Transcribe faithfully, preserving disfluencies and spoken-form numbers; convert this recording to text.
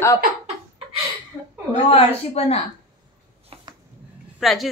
Up. No आळशीपणा. Prachi.